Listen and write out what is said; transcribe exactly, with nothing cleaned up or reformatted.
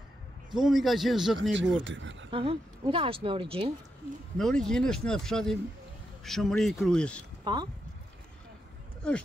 Pllumi ka qenë zotni burrë. Ëh. Nga është me origjinë? Me origjinë është nga fshati Shëmri i Krujës. Po. Është.